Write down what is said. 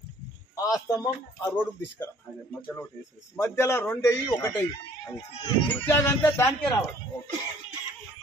ఆ స్తంభం ఆ రోడ్డుకు తీసుకురా. మధ్యలో రెండు అయ్యి ఒకటి అయ్యి జిగ్జాగ్ అంతా దానికే రావాలి.